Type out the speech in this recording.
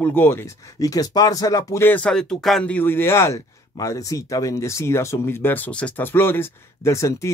Fulgores, y que esparza la pureza de tu cándido ideal. Madrecita bendecida son mis versos estas flores del sentir.